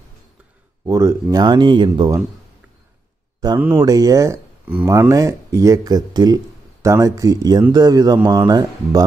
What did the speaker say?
ஒரு ஞானி என்பவன் தன்னுடைய மன இயக்கத்தில் தனக்கு எந்த விதமான